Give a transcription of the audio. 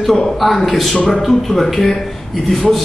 Anche e soprattutto perché i tifosi.